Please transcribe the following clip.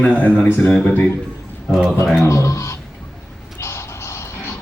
എന്താണ് ഈ സിനിമയെ പറ്റി പറയാനുള്ളത്?